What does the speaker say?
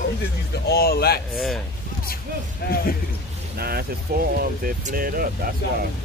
He just used to all lats. Yeah. Nah, it's his forearms that flared up. That's why.